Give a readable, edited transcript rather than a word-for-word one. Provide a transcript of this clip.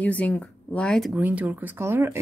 Using light green turquoise color.